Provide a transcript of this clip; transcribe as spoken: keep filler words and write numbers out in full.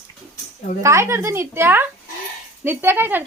काय करते नित्या? नित्या काय करते?